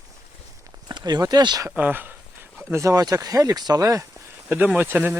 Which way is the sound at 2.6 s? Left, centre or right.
Right.